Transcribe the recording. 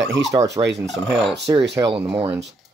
He starts raising some hell, serious hell in the mornings.